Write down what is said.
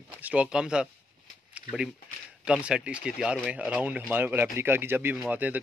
Stock कम था, बड़ी कम set इसके तैयार हुए हैं। अराउंड हमारे रेप्लिका की जब भी बनवाते हैं।